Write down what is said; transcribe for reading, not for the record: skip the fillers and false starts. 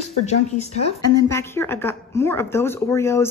For Junkies Tough. And then back here, I've got more of those Oreos.